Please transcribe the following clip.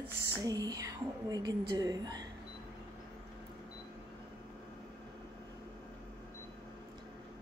Let's see what we can do.